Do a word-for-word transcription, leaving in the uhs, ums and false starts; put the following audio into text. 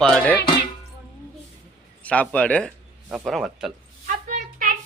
சாப்பாடு சாப்பாடு அப்புறம் வத்தல். அப்புறம்.